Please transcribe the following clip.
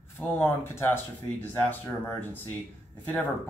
Full-on catastrophe, disaster, emergency. If it ever